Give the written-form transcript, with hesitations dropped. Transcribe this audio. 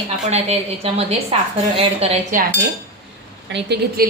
आपण आता याच्यामध्ये साखर ॲड करायची आहे आणि इथे घेतलेली.